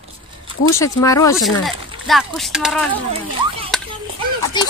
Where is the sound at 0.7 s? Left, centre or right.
Centre.